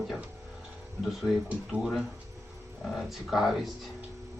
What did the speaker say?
Потяг до своєї культури, цікавість.